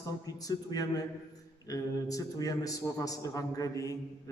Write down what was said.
Nastąpi, cytujemy słowa z Ewangelii.